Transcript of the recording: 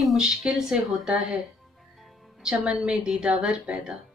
मुश्किल से होता है चमन में दीदावर पैदा।